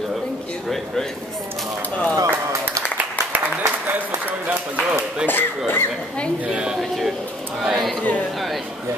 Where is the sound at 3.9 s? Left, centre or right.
Right.